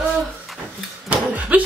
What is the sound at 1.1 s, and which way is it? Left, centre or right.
Cough, centre.